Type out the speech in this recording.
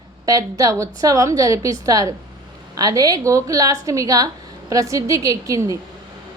పెద్ద ఉత్సవం జరిపిస్తారు. అదే గోకులాష్టమిగా ప్రసిద్ధికెక్కింది.